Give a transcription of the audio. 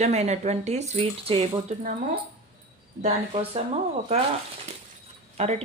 ఇష్టమైనటువంటి స్వీట్ చేయబోతున్నాము. దానికోసము ఒక అరటి.